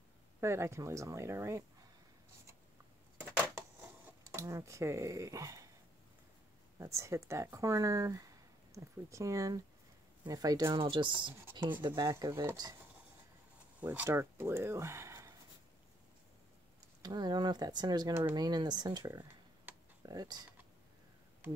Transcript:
But I can lose them later, right? Okay, let's hit that corner if we can. And if I don't, I'll just paint the back of it with dark blue. I don't know if that center is going to remain in the center, but we